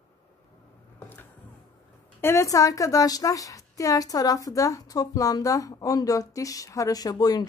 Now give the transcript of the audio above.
Evet arkadaşlar, diğer tarafı da toplamda 14 diş haroşa boyunca.